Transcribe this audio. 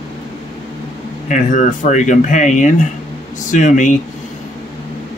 And her furry companion, Sumi.